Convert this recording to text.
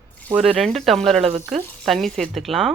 ஒரு 2 டம்ளர் அளவுக்கு தண்ணி சேர்த்துக்கலாம்.